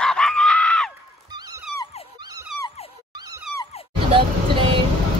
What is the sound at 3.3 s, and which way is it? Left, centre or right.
Dog, right.